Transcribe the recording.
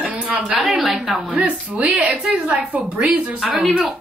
I didn't like that one. It's sweet. It tastes like Febreze or something. I don't even.